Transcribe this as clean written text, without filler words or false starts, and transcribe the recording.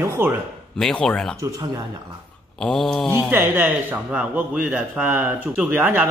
有后人，没后人了，就传给俺家了。哦，一代一代相传，我估计再传就给俺家。